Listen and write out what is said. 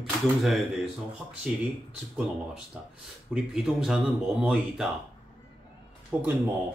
비동사에 대해서 확실히 짚고 넘어갑시다. 우리 비동사는 뭐뭐이다 혹은 뭐.